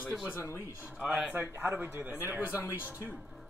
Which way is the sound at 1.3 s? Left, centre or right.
Right.